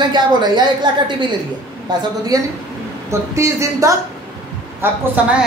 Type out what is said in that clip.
क्या बोल रहे हैं, या 1 लाख का टीवी ले लिया, पैसा तो दिया नहीं, तो 30 दिन तक आपको समय।